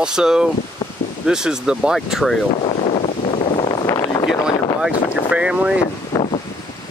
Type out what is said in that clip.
Also, this is the bike trail. So you get on your bikes with your family and